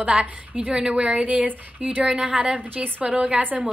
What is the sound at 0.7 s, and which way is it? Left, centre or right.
A woman's voice, right.